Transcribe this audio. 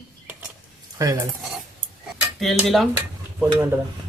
হয়ে গেল। তেল দিলাম, পরিমাণটা দাও।